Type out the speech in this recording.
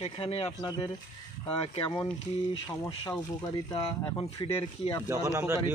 এখানে আপনাদের কেমন কি সমস্যা, উপকারিতা, এখন ফিডের কি আপনার যখন আমরা।